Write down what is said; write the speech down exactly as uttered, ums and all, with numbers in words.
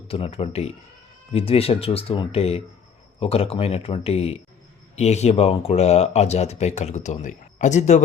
చూపుతున్నటువంటి విద్వేషం చూస్తూ ఉంటే ఒక రకమైనటువంటి ఏహ్యభావం కూడా ఆ జాతిపై కలుగుతోంది. అజిత్ దోవల్.